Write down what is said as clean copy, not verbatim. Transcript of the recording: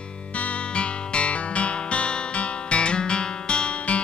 (no speech)